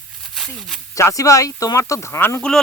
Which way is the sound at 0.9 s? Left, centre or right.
Left.